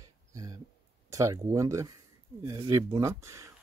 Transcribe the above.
Tvärgående ribborna.